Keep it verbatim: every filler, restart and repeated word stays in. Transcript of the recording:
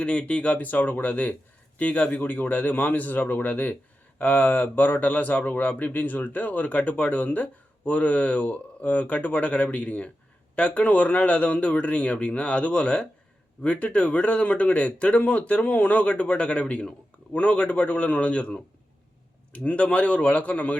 நீங்கள் tea coffee சாப்பிடக்கூடாது, tea coffee குடிக்கக்கூடாது, மாமிசம் சாப்பிடக்கூடாது, பரோட்டாலாம் சாப்பிடக்கூடாது அப்படி இப்படின்னு சொல்லிட்டு ஒரு கட்டுப்பாடு வந்து ஒரு கட்டுப்பாடை கடைபிடிக்கிறீங்க. டக்குன்னு ஒரு நாள் அதை வந்து விடுறீங்க அப்படின்னா, அதுபோல் விட்டுட்டு விடுறது மட்டும் கிடையாது, திரும்ப திரும்ப உணவு கட்டுப்பாட்டை கடைபிடிக்கணும். உணவு கட்டுப்பாட்டுக்குள்ளே நுழைஞ்சிடணும். இந்த மாதிரி ஒரு வழக்கம் நம்ம.